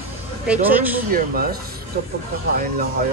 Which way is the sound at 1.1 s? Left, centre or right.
Right.